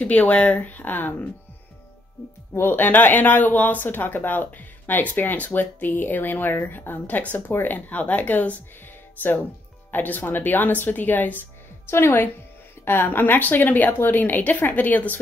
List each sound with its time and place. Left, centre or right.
0.0 s speech: left
2.5 s speech: left
9.8 s speech: left